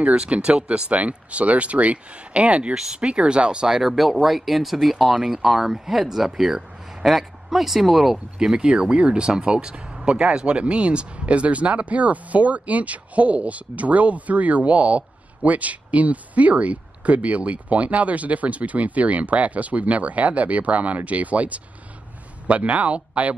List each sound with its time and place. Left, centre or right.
0.1 s speech: right
2.7 s speech: centre
3.0 s speech: right
3.6 s speech: centre
8.5 s speech: right